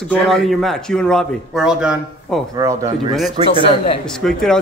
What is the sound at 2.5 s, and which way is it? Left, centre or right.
Speech, centre.